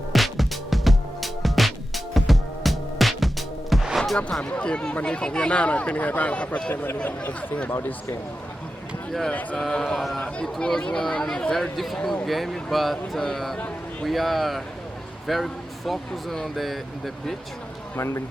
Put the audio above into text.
พี่ครับถามเกมวันนี้ของเวียนาหน่อยเป็นยังไงบ้างครับกับเกมวันนี้ครับ What do you think about this game? Yeah, it was one very difficult game, but we are very focused on the pitch. มันเป็น